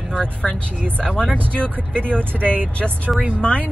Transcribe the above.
North Frenchies. I wanted to do a quick video today just to remind